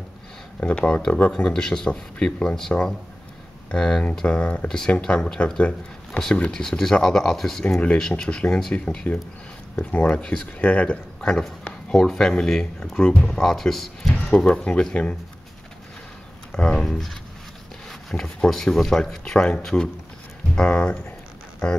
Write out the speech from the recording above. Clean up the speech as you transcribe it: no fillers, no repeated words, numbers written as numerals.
And about the working conditions of people and so on. And at the same time would have the possibility. So these are other artists in relation to Schlingensief, and here we have more like he had a kind of whole family, a group of artists who were working with him. And of course he was like trying to